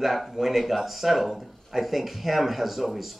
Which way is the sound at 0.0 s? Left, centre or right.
Centre.